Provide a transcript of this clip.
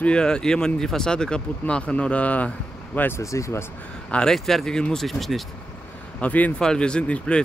Wir jemanden die Fassade kaputt machen oder weiß das ich was. Aber rechtfertigen muss ich mich nicht. Auf jeden Fall, wir sind nicht blöd.